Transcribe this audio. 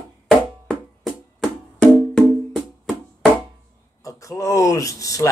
A closed slap.